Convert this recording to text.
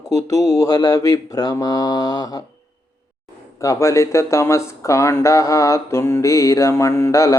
కుతూహల విభ్రమాః. కబలితతమస్కాండః తుండీరమండల.